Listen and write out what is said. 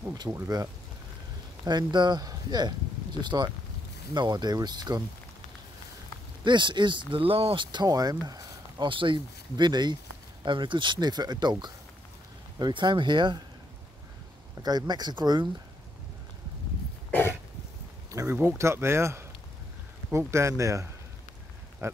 What am I talking about? And yeah, just like no idea where this has gone. This is the last time I see Vinny having a good sniff at a dog. Now we came here, I gave Max a groom, and we walked up there, walked down there. And